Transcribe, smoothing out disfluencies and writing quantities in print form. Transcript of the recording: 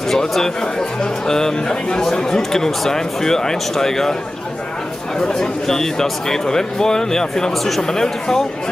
Sollte gut genug sein für Einsteiger, die das Gerät verwenden wollen. Ja, vielen Dank fürs Zuschauen bei Nebel TV.